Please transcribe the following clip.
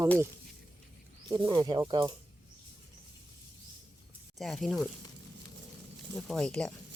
บ่มี ขึ้นมาแถวเก่า จ้าพี่น้อง มาพ้ออีกแล้ว